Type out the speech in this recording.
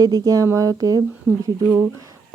এদিকে আমাকে ভিডিও।